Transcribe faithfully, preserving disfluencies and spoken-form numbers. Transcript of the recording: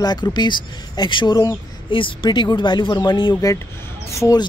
Lakh rupees ex showroom is pretty good value for money. You get four.